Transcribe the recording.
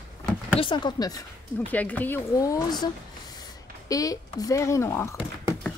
2,59. Donc il y a gris, rose et vert et noir.